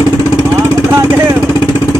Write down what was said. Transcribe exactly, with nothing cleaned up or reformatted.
Mga brother.